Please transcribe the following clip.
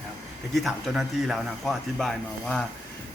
ครับเมื่อกี้ถามเจ้าหน้าที่แล้วนะเขาอธิบายมาว่า